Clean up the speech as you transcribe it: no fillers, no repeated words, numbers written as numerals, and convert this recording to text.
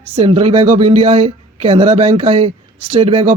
Central bank of India आहे, Canara bank आहे, state bank of.